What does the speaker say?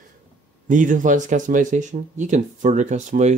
Need advanced customization? You can further customize